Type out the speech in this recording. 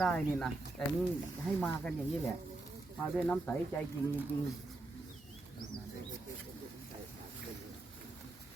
ได้นี่นะแต่นี่ให้มากันอย่างนี้แหละ มาด้วยน้ำใสใจจริงจริงๆ